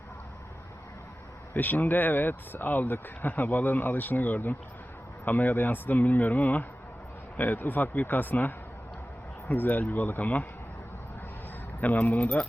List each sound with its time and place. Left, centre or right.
1.5 s speech: left
11.8 s speech: left